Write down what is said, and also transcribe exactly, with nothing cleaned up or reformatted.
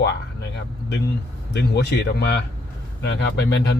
ว่านะครับ ดึงดึงหัวฉีดออกมานะครับ ไป maintenance.